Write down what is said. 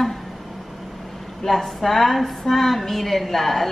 La salsa, miren,